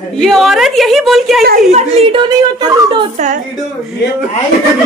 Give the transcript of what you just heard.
ये औरत यही बोल के आई थी। लीडो नहीं होता, लूडो होता है।